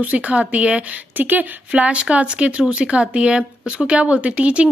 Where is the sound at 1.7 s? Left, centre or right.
Right.